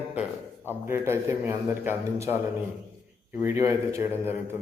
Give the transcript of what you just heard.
Update అయితే మీ అందరికీ అందించాలని ఈ వీడియో అయితే చేయడం జరుగుతుంది.